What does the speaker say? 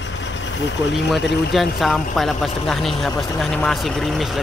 Pukul 5 tadi hujan sampai 8.30 ni. 8.30 ni masih gerimis lagi.